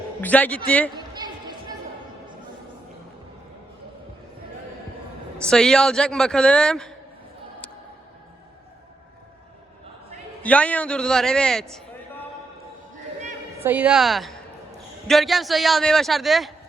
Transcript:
Güzel gitti. Sayıyı alacak mı bakalım? Yan yana durdular, evet. Sayıda. Görkem sayıyı almayı başardı.